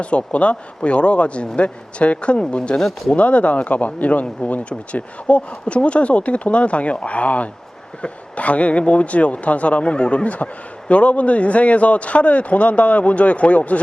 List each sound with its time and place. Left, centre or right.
0.0 s a man's voice: left
3.2 s speech: left
10.2 s speech: left